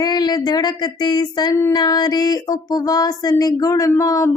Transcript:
ધડકતી સન્નારી ઉપવાસની ગુણમાં.